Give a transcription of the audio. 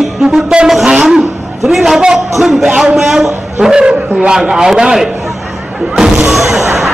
อยู่บนต้นมะขามทีนี้เราก็ขึ้นไปเอาแมว ข้างล่างก็เอาได้